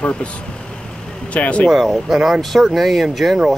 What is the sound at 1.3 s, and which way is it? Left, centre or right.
Speech, left.